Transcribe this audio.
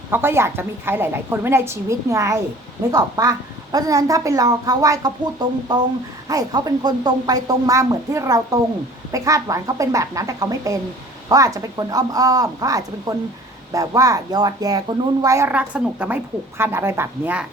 เขาก็อยากจะมีใครหลาย ๆ คนไว้ในชีวิตไงนึกออกปะเพราะฉะนั้นถ้าไปรอเขาว่าเขาพูดตรงๆ ให้เขาเป็นคนตรงไปตรงมาเหมือนที่เราตรง ไปคาดหวังเขาเป็นแบบนั้นแต่เขาไม่เป็นเขาอาจจะเป็นคนอ้อมๆเขาอาจจะเป็นคนแบบว่าหยอดแย่คนนู้นไว้รักสนุกแต่ไม่ผูกพันอะไรแบบเนี้ย